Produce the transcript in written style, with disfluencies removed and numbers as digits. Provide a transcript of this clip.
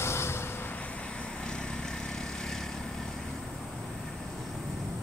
(no speech)